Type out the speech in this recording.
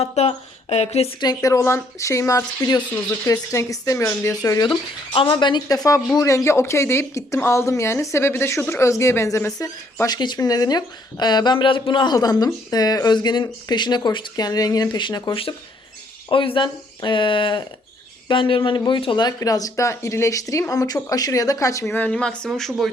Hatta klasik renkleri olan şeyimi artık biliyorsunuzdur. Klasik renk istemiyorum diye söylüyordum. Ama ben ilk defa bu renge okey deyip gittim aldım yani. Sebebi de şudur: Özge'ye benzemesi. Başka hiçbir nedeni yok. Ben birazcık buna aldandım. Özge'nin peşine koştuk yani, renginin peşine koştuk. O yüzden ben diyorum hani boyut olarak birazcık daha irileştireyim ama çok aşırıya da kaçmayayım. Yani maksimum şu boyut.